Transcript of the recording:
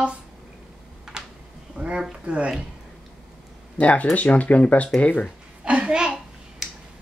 We're good. Yeah, after this, you don't have to be on your best behavior. Right.